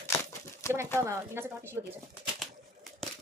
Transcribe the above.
যেমন একটা লিনাসের তোমার পিসিও দিয়েছে।